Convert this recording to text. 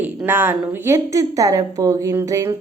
நான் உயர்த்தி தரப்போகின்றேன்.